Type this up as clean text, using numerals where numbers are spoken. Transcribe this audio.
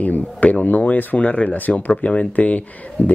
Pero no es una relación propiamente.